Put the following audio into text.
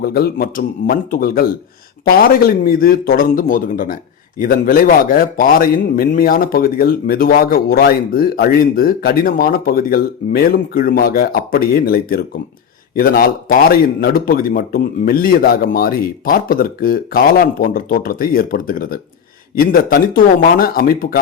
துகள்கள் மற்றும் மண் துகள்கள் பாறைகளின் மீது தொடர்ந்து மோதுகின்றன. இதன் விளைவாக பாறையின் மென்மையான பகுதிகள் மெதுவாக உராய்ந்து அழிந்து கடினமான பகுதிகள் மேலும் கீழுமாக அப்படியே நிலைத்திருக்கும். இதனால் பாறையின் நடுப்பகுதி மட்டும் மெல்லியதாக மாறி பார்ப்பதற்கு காளான் போன்ற தோற்றத்தை ஏற்படுத்துகிறது. இந்த தனித்துவமான அமைப்பு.